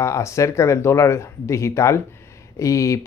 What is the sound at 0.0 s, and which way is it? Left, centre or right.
Speech, left.